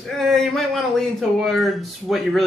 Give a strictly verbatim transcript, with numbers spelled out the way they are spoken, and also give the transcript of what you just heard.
Eh, you might want to lean towards what you really